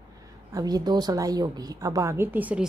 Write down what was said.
अब ये दो सिलाई होगी, अब आ गई तीसरी।